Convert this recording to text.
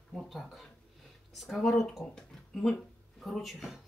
Вот так. Сковородку мы, короче,